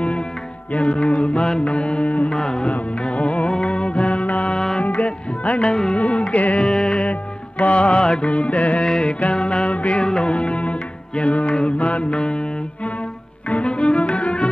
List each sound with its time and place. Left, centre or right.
0.7 s mantra: left
2.3 s mantra: centre
3.0 s music: left
5.7 s mantra: left
5.9 s music: left
6.6 s music: left
8.8 s music: centre
13.5 s cello: left